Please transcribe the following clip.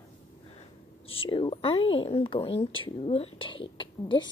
So I am going to take this.